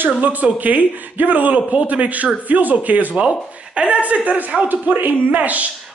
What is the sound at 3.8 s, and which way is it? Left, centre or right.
Speech, right.